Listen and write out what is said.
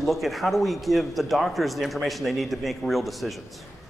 Look at how do we give the doctors the information they need to make real decisions.